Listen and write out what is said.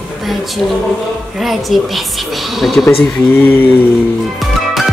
Baju Raja Pasifik. Raja Pasifik.